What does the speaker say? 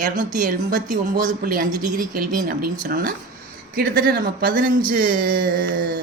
289.5 degree kelvin அப்படின்னு சொன்னோம்னா கிட்டத்தட்ட நம்ம 15.